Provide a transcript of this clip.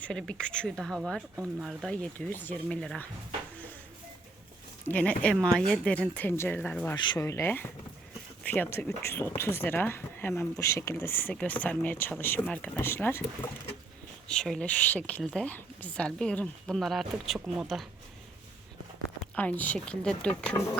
Şöyle bir küçüğü daha var. Onlar da 720 lira. Yine emaye derin tencereler var şöyle. Fiyatı 330 lira. Hemen bu şekilde size göstermeye çalışayım arkadaşlar. Şöyle şu şekilde güzel bir ürün. Bunlar artık çok moda. Aynı şekilde döküm.